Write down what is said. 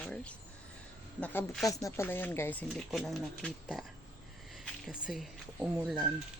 Nakabukas na pala yan, guys. Hindi ko lang nakita. Kasi umulan.